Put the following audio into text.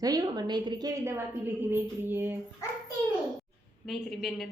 જોયું અમારે નૈત્રી કેવી દવા પી લીધી નૈત્રીએ? નૈત્રી બેનને.